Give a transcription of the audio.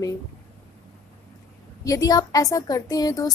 में। यदि आप ऐसा करते हैं दोस्तों।